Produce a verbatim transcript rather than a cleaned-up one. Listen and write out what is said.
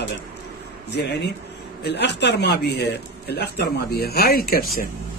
هذا. زين عيني، الأخطر ما بيها، الأخطر ما بيها هاي الكبسه.